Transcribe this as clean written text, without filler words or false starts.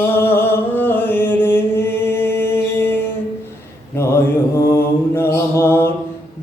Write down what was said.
রে, নয়ন আমার।